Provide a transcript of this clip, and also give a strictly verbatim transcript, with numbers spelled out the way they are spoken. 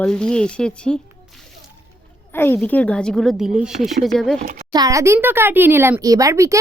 জল দিয়ে এসেছি, আর এদিকের গাছগুলো দিলেই শেষ হয়ে যাবে। সারাদিন তো কাটিয়ে নিলাম, এবার বিকেল।